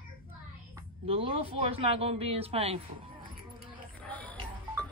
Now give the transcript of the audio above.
The little four is not gonna be as painful.